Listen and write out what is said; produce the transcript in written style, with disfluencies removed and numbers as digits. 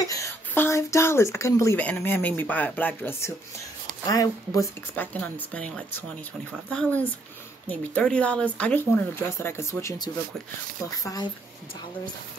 $5. I couldn't believe it. And the man made me buy a black dress too. I was expecting on spending like $20, $25, maybe $30. I just wanted a dress that I could switch into real quick. But $5.